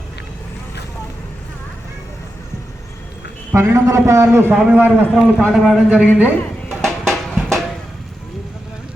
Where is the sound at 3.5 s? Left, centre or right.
Right.